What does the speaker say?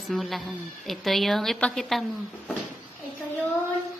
Mo lahat. Ito yung ipakita mo. Ito yun.